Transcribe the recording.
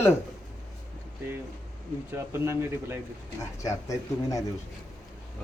ते विचार, आपण नाही, मी रिप्लाय देतो. अच्छा, ते तुम्ही नाही देऊ शकत.